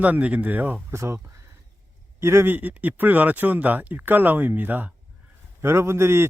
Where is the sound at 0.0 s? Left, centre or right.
Centre.